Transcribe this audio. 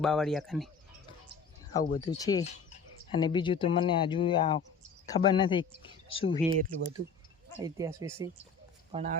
બાવળિયા કને આવું બધું છે. અને બીજું તો મને હજુ આ ખબર નથી શું છે એટલું બધું ઇતિહાસ વિશે, પણ આ.